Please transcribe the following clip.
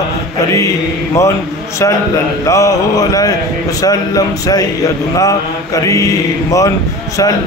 करीमन सल्लल्लाहु अलैहि वसल्लम सय्यदुना करीमन।